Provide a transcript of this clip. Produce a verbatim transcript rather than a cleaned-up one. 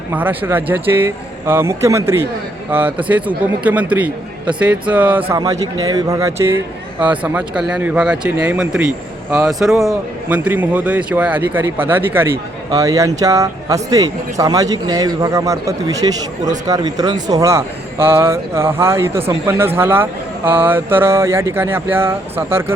महाराष्ट्र राज्याचे अ, मुख्यमंत्री अ, तसेच उपमुख्यमंत्री तसेच अ, सामाजिक न्याय विभागाचे अ, समाज कल्याण विभागाचे न्यायमंत्री, अ, सर्व मंत्री महोदय शिवाय अधिकारी, पदाधिकारी अ, यांच्या हस्ते सामाजिक न्याय विभागामार्फत विशेष पुरस्कार वितरण सोहळा अ, अ, हा इथं संपन्न झाला. अ, तर या ठिकाणी आपल्या सातारकर.